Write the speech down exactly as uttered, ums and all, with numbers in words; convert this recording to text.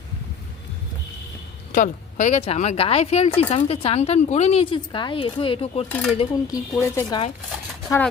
চলো, হয়ে গেছে। আমার গায়ে ফেলছিস, আমি তো চান টান করে নিয়েছিস, গায়ে এঠো এঠো করছিস। এ দেখুন কি করেছে গায়ে। সারা।